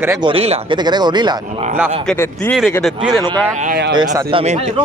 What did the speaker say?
Crees gorila? ¿Qué te crees gorila? Que te tire, no cae. Exactamente.